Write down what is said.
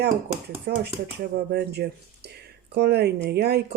Białko czy coś, to trzeba będzie kolejne jajko.